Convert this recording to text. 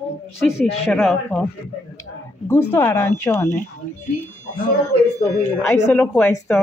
Sì, sciroppo. Gusto arancione. Solo questo, quindi. Hai solo questo.